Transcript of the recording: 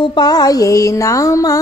రూపాయై నమః.